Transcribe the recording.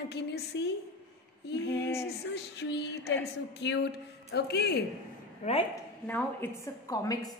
Can you see? Yes, she's so sweet and so cute. Okay, right? Now it's a comics.